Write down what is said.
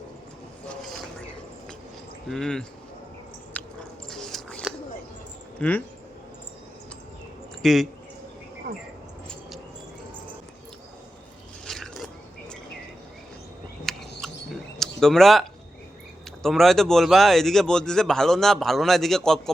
হুম হুম কি? তোমরা তোমরা হয়তো বলবা এদিকে বলতেছে ভালো না ভালো না, এদিকে কপ কপ।